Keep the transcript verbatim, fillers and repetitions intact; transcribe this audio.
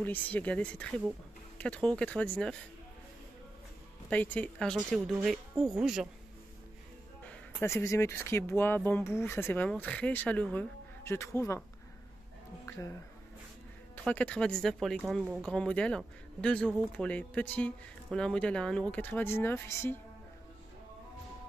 Ici, regardez, c'est très beau. quatre euros quatre-vingt-dix-neuf. Pailleté, argenté ou doré ou rouge. Là, si vous aimez tout ce qui est bois, bambou, ça c'est vraiment très chaleureux, je trouve. Donc, euh, trois quatre-vingt-dix-neuf pour les grands, grands modèles, deux euros pour les petits. On a un modèle à un euro quatre-vingt-dix-neuf ici.